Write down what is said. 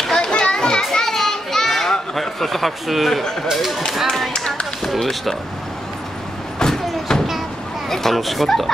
はい、そして拍手。どうでした？楽しかった。